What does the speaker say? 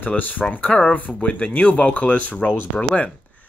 From Curve with the new vocalist Rose Berlin.